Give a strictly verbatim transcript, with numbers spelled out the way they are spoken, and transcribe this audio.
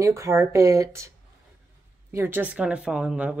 New carpet. You're just gonna fall in love